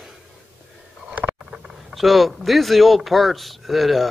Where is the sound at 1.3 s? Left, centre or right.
Centre.